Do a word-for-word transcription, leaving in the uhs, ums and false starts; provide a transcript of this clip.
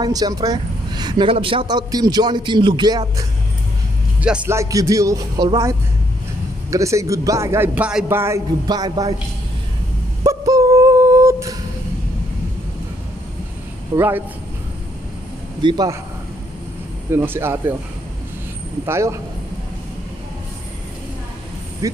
Siyempre. Mega love shout out Team Johnny, Team Luget. Just like you do, alright? Gonna say goodbye, guys. Bye, bye, goodbye, bye. Put, put. Alright. Di pa. You know, si ate, oh. Tayo.